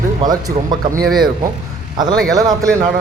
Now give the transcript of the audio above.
வளர்ச்சி ரொம்ப கம்மியாகவே இருக்கும். அதனால் இலை நாற்றுலேயே.